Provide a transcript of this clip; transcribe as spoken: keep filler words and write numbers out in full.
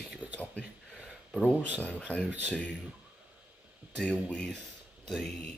Particular topic, but also how to deal with the